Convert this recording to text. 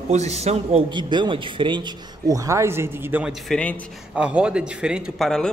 A posição, ó, o guidão é diferente, o riser de guidão é diferente, a roda é diferente, o paralama.